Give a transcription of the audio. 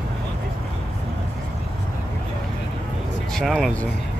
It's challenging.